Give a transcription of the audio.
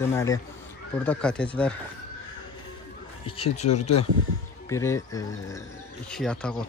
Deməli, burada koteclər iki cürdür. Biri iki yataq.